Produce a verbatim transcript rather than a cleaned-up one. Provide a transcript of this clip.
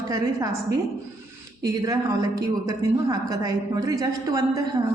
ರೀ ಸಾಸ್ವೆ. ಈಗ ಇದ್ರ ಅವಲಕ್ಕಿ ಒಗ್ಗರ್ಣಿನೂ ಹಾಕೋದಾಯ್ತು ನೋಡ್ರಿ. ಜಸ್ಟ್ ಒಂದು.